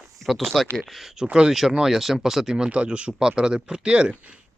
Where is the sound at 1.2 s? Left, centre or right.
Right.